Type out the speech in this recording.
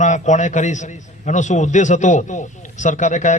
કોણે કરી, એનો શું ઉદ્દેશ હતો, સરકારે કયા